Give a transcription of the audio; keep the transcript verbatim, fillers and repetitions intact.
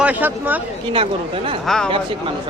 ছয় সাত মাস। কিনা গরু, তাই না? হ্যাঁ, আমার- ব্যবসায়িক মানুষ।